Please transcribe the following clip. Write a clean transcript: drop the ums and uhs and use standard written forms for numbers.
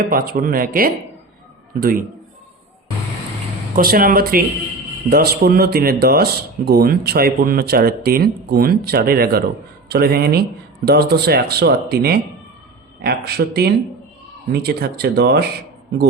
5 পূর্ণ 1-এর 2। Question number 3, 10 পূর্ণ 3-এর 10 গুণ 6 পূর্ণ 4-এর 3 গুণ 4-এর 11। চলো ভেঙে নিই। 10 দশে 100 আর 3-এ 103, নিচে থাকছে 10 গুণ।